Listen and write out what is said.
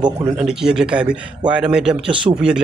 Bokk luñ andi ci yëglekaay bi, waaye damay dem ca suufu yëgle.